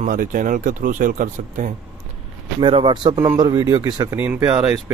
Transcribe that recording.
हमारे चैनल के through cell कर सकते हैं। मेरा WhatsApp number video की स्क्रीन पे आ रहा है, इस पे।